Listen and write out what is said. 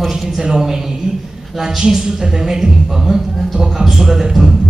Cunoștințele omenirii la 500 de metri în pământ, într-o capsulă de plumb.